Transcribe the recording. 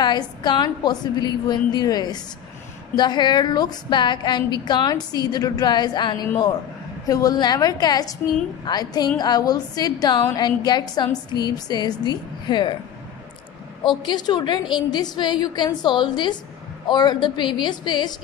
Can't possibly win the race. The hare looks back and we can't see the tortoise anymore. He will never catch me. I think I will sit down and get some sleep, says the hare. Okay student, in this way you can solve this or the previous page.